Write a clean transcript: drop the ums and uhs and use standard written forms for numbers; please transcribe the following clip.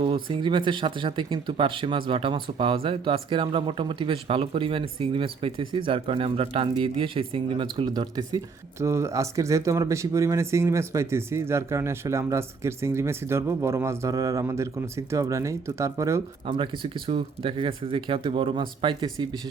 তো চিংড়ি মাছের সাথে সাথে কিন্তু পার্শে মাছ, বাটা মাছও পাওয়া যায়। তো আজকের আমরা মোটামুটি বেশ ভালো পরিমাণে চিংড়ি মাছ পাইতেছি, যার কারণে আমরা টান দিয়ে দিয়ে সেই চিংড়ি মাছগুলো ধরতেছি। তো আজকের যেহেতু আমরা বেশি পরিমাণে চিংড়ি মাছ পাইতেছি, যার কারণে আসলে আমরা আজকের চিংড়ি মাছই ধরবো, বড় মাছ ধরার আর আমাদের কোনো চিন্তা ভাবনা নেই। তো তারপরেও আমরা কিছু কিছু দেখা গেছে যে খেয়াতে বড় মাছ পাইতেছি, বিশেষ।